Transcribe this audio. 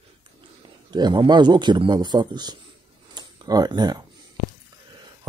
Damn, I might as well kill the motherfuckers. All right, now.